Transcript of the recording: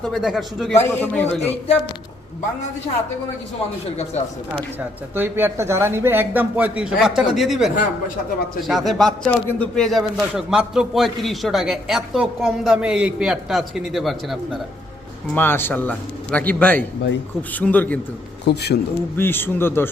বাস্তবে দেখার সুযোগ এই ভাই, প্রথমেই হলো। এইটা বাংলাদেশে হাতে গোনা কিছু মানুষের কাছে আছে। আচ্ছা আচ্ছা, তো এই পেয়ারটা যারা নিবে একদম 3500। বাচ্চাটা দিয়ে দিবেন? হ্যাঁ, সাথে বাচ্চা দিয়ে সাথে বাচ্চাও কিন্তু পেয়ে যাবেন দর্শক, মাত্র 3500 টাকা। এত কম দামে এই পেয়ারটা আজকে নিতে পারছেন আপনারা। মাশাল্লাহ। রাকিব ভাই, ভাই। খুব সুন্দর কিন্তু, খুব সুন্দর, খুবই সুন্দর দর্শক।